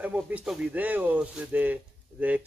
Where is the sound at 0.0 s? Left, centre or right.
Right.